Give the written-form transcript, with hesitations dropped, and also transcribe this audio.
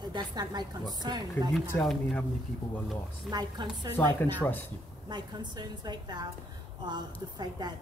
That's not my concern. Could you tell me how many people were lost? My concern so I can trust you. My concerns right now are the fact that.